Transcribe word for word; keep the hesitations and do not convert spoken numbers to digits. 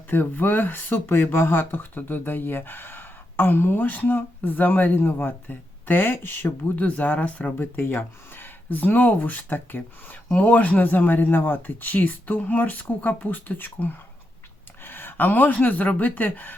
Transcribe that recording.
В супи багато хто додає. А можна замаринувати те, що буду зараз робити я. Знову ж таки, можна замаринувати чисту морську капусточку, а можна зробити.